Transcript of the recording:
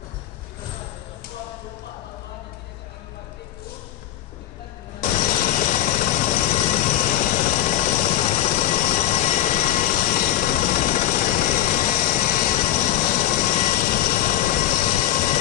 Okey tuan-tuan, tuan-tuan keluarkan topak tuan-tuan yang kita siapkan lagi white tape tu. Kita.